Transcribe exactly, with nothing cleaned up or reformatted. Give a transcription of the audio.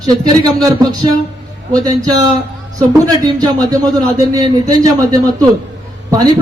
शेतकरी कामगार पक्ष व त्यांच्या संपूर्ण टीमच्या माध्यमातून, आदरणीय नेत्यांच्या माध्यमातून पाणी.